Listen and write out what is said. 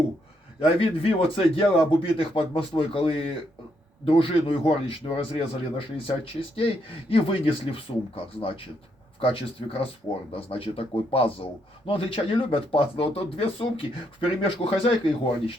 А він вів оце дело об убитых под Москвой, коли дружину и горничную разрезали на 60 частей и вынесли в сумках, значит, в качестве кроссворда, значит, такой пазл. Но англичане любят пазлы, вот тут две сумки вперемешку хозяйка и горничная.